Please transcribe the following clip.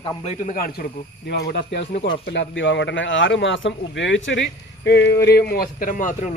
Complete ഒന്ന് കാണിച്ചു കൊടുക്കൂ. ദിവാങ്കോട്ട് അത്യാവശ്യത്തിന് കുഴപ്പമില്ലാത്ത ദിവാങ്കോട്ടാണ്. 6 മാസം ഉപയോഗിച്ചൊരു മോശത്തരം മാത്രമേ ഉള്ളൂ.